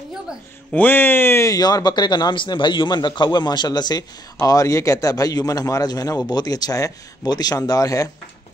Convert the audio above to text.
वे यार बकरे का नाम इसने भाई युमन रखा हुआ है माशाल्लाह से। और ये कहता है भाई युमन हमारा जो है ना वो बहुत ही अच्छा है, बहुत ही शानदार है।